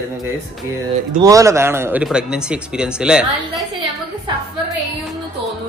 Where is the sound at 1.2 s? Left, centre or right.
Centre.